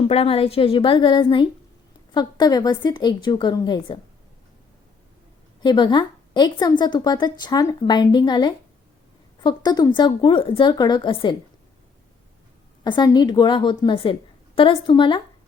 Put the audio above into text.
शिंपडा मारायची अजिबात गरज नाही, फक्त व्यवस्थित एकजीव करून घ्यायचं. हे बघा, एक चमचा तुपातच छान बाइंडिंग आलंय. फक्त तुमचा गूळ जर कडक असेल, असा नीट गोळा होत नसेल तरच तुम्हाला.